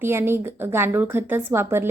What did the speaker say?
आणि गांडूळ खतच वापरले.